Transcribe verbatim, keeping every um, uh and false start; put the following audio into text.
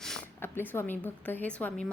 आपले स्वामी भक्त हे स्वामी.